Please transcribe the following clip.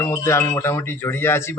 মধ্যে আমি মোটামুটি জড়িয়ে আছি।